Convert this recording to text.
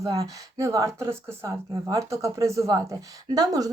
Не варто розкисати, не варто капризувати. Да, можливо,